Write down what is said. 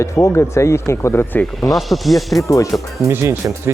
Воги, це їхній квадроцикл. У нас тут є стріточок, між іншим,